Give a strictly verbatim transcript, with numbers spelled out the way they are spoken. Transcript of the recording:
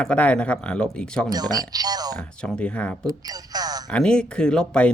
ก็ได้นะครับอ่าลบอีกช่องหนึ่งก็ได้ Delete channel. อ่ะช่องที่ ห้าปุ๊บ Confirm. อันนี้คือลบไป